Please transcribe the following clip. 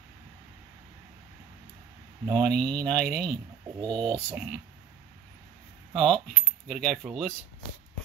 1918. Awesome. Oh, got to go for all this.